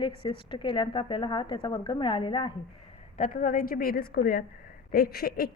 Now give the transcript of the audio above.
61 केल्यानंतर आपल्याला हा त्याचा वर्ग मिळालेला आहे. तर आता जरा यांची बेरीज करूयात. तर 101.